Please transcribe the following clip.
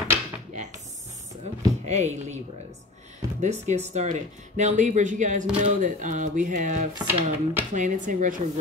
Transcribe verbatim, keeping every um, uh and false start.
Yes. Okay, Libras. Let's get started. Now, Libras, you guys know that uh, we have some planets in retrograde.